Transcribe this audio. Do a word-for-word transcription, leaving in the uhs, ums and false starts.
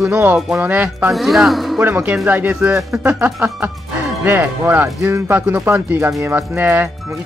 のこのね、パンチラ、これも健在です。ね、ほら、純白のパンティが見えますね。もう。